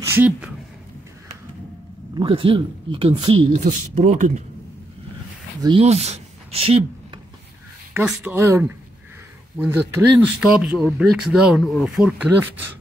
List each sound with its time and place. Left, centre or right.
0.1 s speech: centre
2.1 s speech: right
5.6 s speech: right
7.9 s speech: centre